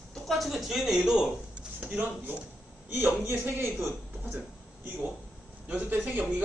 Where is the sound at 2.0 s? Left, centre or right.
Right.